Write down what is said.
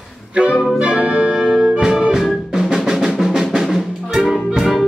(no speech)